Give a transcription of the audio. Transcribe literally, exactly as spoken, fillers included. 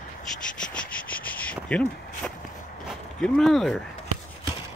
Get him. Get him out of there.